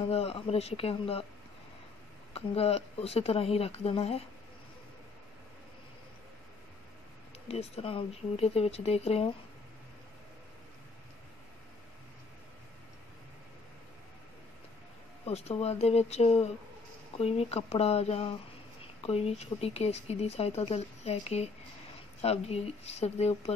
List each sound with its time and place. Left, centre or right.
0.0 s speech: centre
2.3 s speech: centre
7.4 s speech: centre
15.2 s speech: left